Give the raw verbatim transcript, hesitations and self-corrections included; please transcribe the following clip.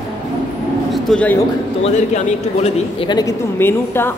তো যাই হোক, তোমাদেরকে আমি একটু বলে দিই, এখানে কিন্তু মেনুটা।